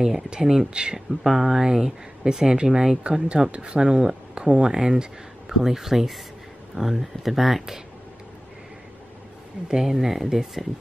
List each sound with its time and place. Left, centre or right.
0.0 s speech: centre
5.6 s speech: centre
9.7 s speech: centre